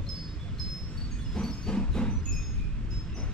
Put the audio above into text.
(no speech)